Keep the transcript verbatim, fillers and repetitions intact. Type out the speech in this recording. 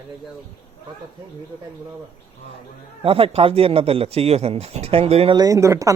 না থাক, ফাঁস দিয়ে না তাহলে ঠিকই আছে। ঠ্যাং ধরি নাহলে ইন্দুরে টান।